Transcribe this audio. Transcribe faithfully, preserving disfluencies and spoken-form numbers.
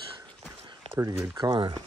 Pretty good climb.